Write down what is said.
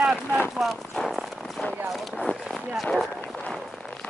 Yeah, might as well. Oh yeah, we'll just Yeah.